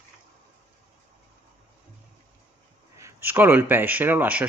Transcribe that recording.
Scolo il pesce e lo lascio.